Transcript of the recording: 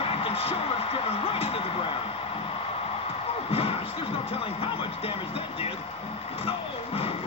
Back and shoulders driven right into the ground. Oh, gosh, there's no telling how much damage that did. Oh!